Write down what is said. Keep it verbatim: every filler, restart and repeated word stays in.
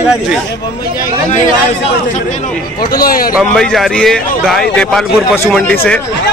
जी, बम्बई जा रही है गाय देपालपुर पशु मंडी से।